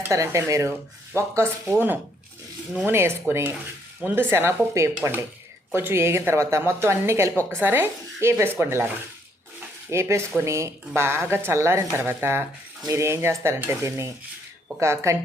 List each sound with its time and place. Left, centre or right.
0.1 s a woman's voice: right
2.8 s a woman's voice: right
9.9 s a woman's voice: right